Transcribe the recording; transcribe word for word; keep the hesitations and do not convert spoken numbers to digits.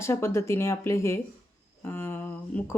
अशा पद्धतीने आपले हे मुख.